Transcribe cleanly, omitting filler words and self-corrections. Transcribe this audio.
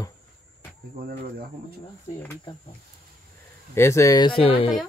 Hay que ponerlo debajo mucho. Sí, ahorita. Ese es.